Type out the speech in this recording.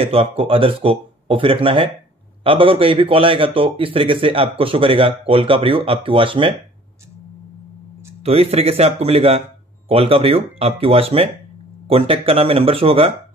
तो आपको अदर्स को ऑफ ही रखना है। अब अगर कोई भी कॉल आएगा तो इस तरीके से आपको शो करेगा कॉल का प्रीव्यू आपकी वॉच में। तो इस तरीके से आपको मिलेगा कॉल का प्रीव्यू आपकी वॉच में। कॉन्टैक्ट का नाम है, नंबर शो होगा।